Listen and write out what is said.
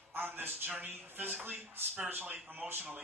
On this journey, physically, spiritually, emotionally.